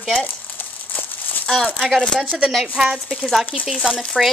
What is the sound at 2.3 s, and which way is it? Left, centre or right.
Speech, centre.